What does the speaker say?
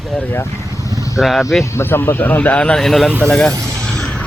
Area. Grabe, basang-basa ng daanan, inulan talaga.